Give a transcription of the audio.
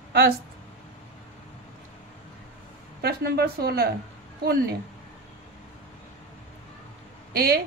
अस्त। प्रश्न नंबर 16, पुण्य। ए।